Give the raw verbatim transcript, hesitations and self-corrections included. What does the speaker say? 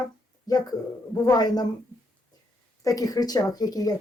Як буває нам в таких речах, які я.